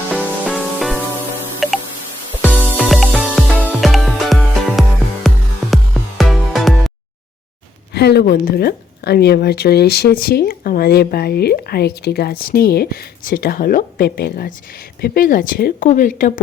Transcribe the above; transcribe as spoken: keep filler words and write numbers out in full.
Hello বন্ধুরা, আমি আবার চলে এসেছি আমাদের বাড়ির আরেকটি গাছ নিয়ে, সেটা হলো পেঁপে গাছ। পেঁপে গাছের খুব একটা।